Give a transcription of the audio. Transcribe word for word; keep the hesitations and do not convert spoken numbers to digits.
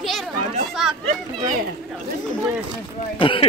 Yeah, this is the business right here.